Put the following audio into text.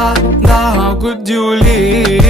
How could you leave?